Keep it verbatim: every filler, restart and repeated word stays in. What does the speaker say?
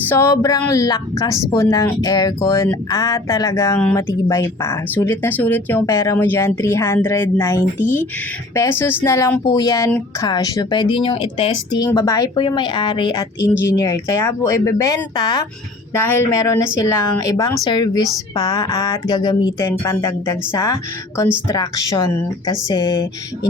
Sobrang lakas po ng aircon at talagang matibay pa. Sulit na sulit yung pera mo dyan, three hundred ninety pesos na lang po yan cash. So, pwede nyong i-testing. Babae po yung may-ari at engineer. Kaya po ibebenta dahil meron na silang ibang service pa at gagamitin pandagdag sa construction kasi.